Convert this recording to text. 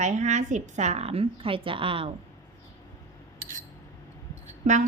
153ใครจะเอา บาง